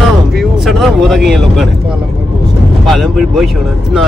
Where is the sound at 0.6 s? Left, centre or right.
Centre.